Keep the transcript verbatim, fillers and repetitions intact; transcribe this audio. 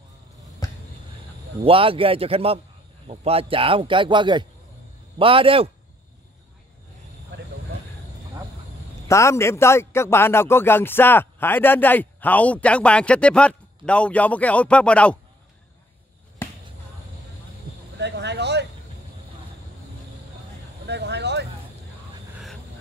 Quá ghê cho Khánh Móm. Một pha trả một cái quá ghê. Ba đều. Tám điểm tới. Các bạn nào có gần xa hãy đến đây, hậu chặn bàn sẽ tiếp hết. Đầu dò một cái ổi phát vào đầu. Bên đây còn hai gói. Bên đây còn hai gói.